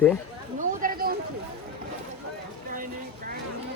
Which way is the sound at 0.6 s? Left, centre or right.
Right.